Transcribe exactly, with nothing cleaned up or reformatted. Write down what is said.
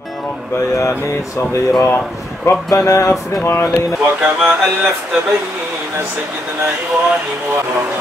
ربياني صغيرا. ربنا أفرغ علينا وكما ألفت بين سيدنا إبراهيم.